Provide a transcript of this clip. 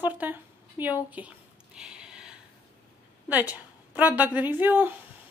Forte, e ok. Deci, product review.